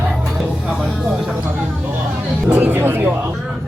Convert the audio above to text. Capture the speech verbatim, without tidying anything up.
뒤집어지게.